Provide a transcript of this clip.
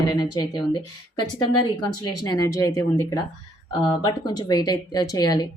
Energy అయితే ఉంది. ఖచ్చితంగా రీకన్సిలియేషన్ ఎనర్జీ అయితే ఉంది ఇక్కడ. బట్ కొంచెం వెయిట్ అయితే చేయాలి.